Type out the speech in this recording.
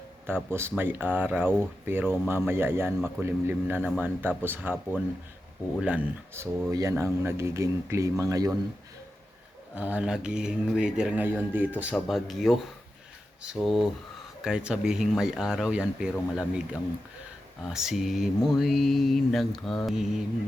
Tapos may araw, pero mamaya yan makulimlim na naman, tapos hapon uulan. So yan ang nagiging klima ngayon. Nagiging weather ngayon dito sa Baguio. So kahit sabihin may araw yan, pero malamig ang simoy ng hangin.